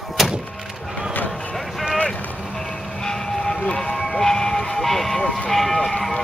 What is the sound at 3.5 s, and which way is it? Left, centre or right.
Music, left.